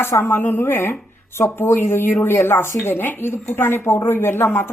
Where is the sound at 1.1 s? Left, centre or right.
Left.